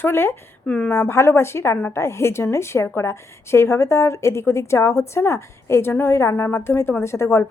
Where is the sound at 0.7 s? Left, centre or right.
Centre.